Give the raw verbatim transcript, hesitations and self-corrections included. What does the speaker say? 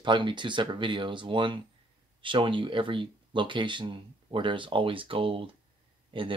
Probably gonna be two separate videos. One showing you every location where there's always gold, and then